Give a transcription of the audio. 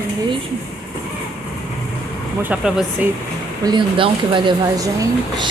Mesmo. Vou mostrar pra vocês o lindão que vai levar a gente.